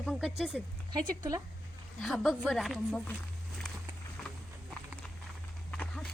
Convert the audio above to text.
पण कच्चेच आहेत. खायचे का तुला? हा, बघ बरं, आपण बघू.